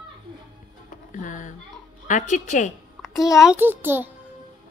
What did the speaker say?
Achiche. Chiche.